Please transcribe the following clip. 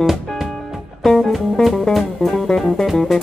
(no speech)